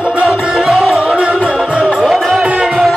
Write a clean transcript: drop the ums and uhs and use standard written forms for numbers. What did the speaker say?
कभी और।